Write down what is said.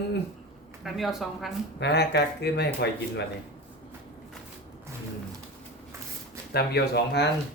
ตามยอ2,000 นะกักขึ้นไม่ให้ข่อยกินวันนี้ ตำเอียว2,000